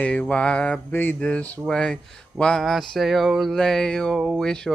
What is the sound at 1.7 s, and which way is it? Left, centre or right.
Speech, left.